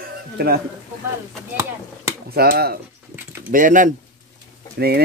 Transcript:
Kana. Kubal sa biyayan. Sa bayanan. Ini.